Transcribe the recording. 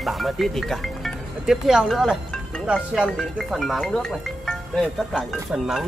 Bả ma tít gì cả. Tiếp theo nữa này, chúng ta xem đến cái phần máng nước này. Đây là tất cả những phần máng.